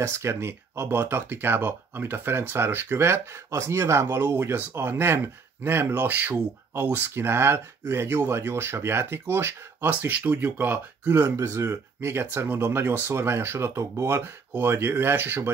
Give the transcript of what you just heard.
Beilleszkedni abba a taktikába, amit a Ferencváros követ. Az nyilvánvaló, hogy az a nem lassú Auszkinál ő egy jóval gyorsabb játékos. Azt is tudjuk a különböző, még egyszer mondom, nagyon szorványos adatokból, hogy ő elsősorban